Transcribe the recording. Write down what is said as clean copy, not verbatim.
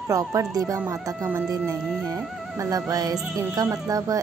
Proper देवा माता का मंदिर नहीं है, मतलब इनका मतलब।